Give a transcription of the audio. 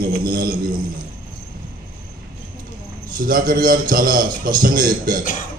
వందనాలు, అభివందనాలు. సుధాకర్ గారు చాలా స్పష్టంగా చెప్పారు.